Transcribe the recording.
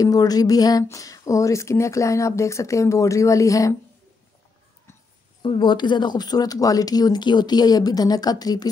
Embroidery भी है और इसकी नेक लाइन आप देख सकते हैं एम्ब्रॉयडरी वाली है। बहुत ही ज़्यादा खूबसूरत क्वालिटी उनकी होती है। यह भी धनक का 3 पीस।